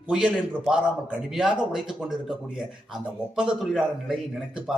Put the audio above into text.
புயல் என்று பாராமல் கடுமையாக உழைத்துக் கொண்டிருக்கக்கூடிய அந்த ஒப்பந்த தொழிலாளர் நிலையை நினைத்து.